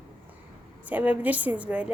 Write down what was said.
Sevebilirsiniz böyle.